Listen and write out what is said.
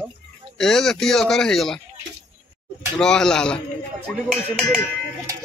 ଏ ଯେତିକି ଦରକାର ହେଇଗଲା। ର, ହେଲା ହେଲା। ଚିଲି କୋବି, ଚିଲି କୋବି।